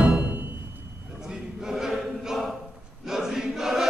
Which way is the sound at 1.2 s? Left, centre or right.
Centre.